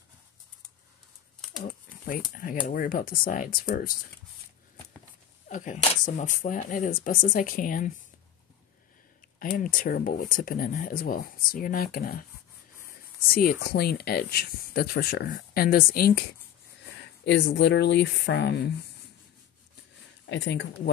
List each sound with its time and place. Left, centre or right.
1.6 s a sound: left
2.7 s speech: left
5.5 s speech: left
9.4 s speech: left
13.3 s speech: left
20.2 s speech: left